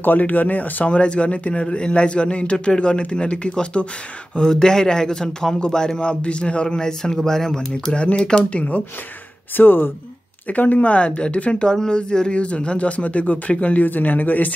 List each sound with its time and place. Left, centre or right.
0.0 s speech: left
0.9 s a man's voice: left
4.4 s a man's voice: centre
7.9 s a man's voice: left
9.6 s speech: left
10.5 s speech: left
13.8 s speech: left